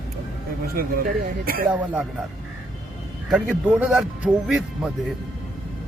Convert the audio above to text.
काही प्रश्न आहेत? यावं लागणार, कारण की 2024 मध्ये.